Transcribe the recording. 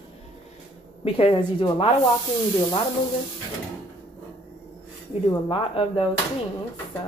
Because you do a lot of walking, you do a lot of moving, you do a lot of those things. So.